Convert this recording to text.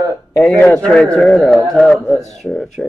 And you got Trea Turner on top. That's true. Trea.